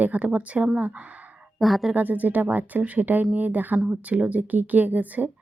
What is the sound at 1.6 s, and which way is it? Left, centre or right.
Speech, centre.